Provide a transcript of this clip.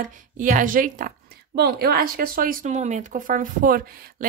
E ajeitar. Bom, eu acho que é só isso no momento, conforme for.